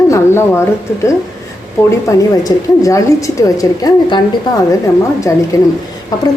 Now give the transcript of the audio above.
நல்லா வறுத்துட்டு பொடி பண்ணி வச்சுருக்கேன், ஜலிச்சுட்டு வச்சுருக்கேன். கண்டிப்பாக அதை நம்ம ஜலிக்கணும். அப்புறம்.